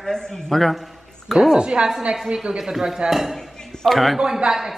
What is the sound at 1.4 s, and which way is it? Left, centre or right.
A woman's voice, right.